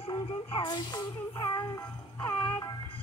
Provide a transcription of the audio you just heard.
Knees and toes, knees and toes. Head.